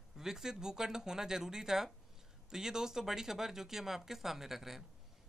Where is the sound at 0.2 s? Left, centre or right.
Centre.